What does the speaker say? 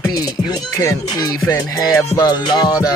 You can even have a lot of.